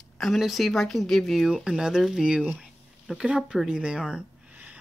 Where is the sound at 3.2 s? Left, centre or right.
Centre.